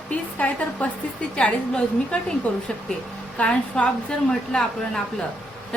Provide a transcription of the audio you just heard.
30 काय तर 35 ते 40 ब्लाऊज मी कटिंग करू शकते. कारण शॉप जर म्हटलं आपण आपलं.